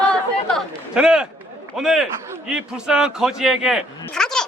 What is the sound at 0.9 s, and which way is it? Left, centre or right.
A man's voice, centre.